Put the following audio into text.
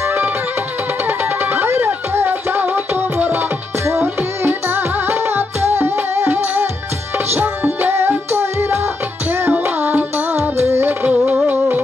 হায়রে কে যাও তোমরা মদিনাতে, সঙ্গে কইরা নেওয়া মারে গো।